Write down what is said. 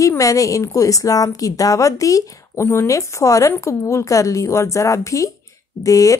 मैंने इनको इस्लाम की दावत दी, उन्होंने फ़ौरन कबूल कर ली और ज़रा भी देर।